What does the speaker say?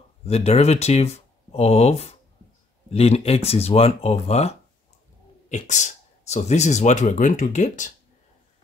The derivative of ln x is 1 over x. So this is what we're going to get.